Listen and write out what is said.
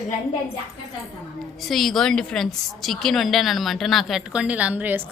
So ఇగోండి friends, chicken వండాను అనమాట. నాకు ఎట్టుకోండి, ఇలా అందరూ వేసుకు.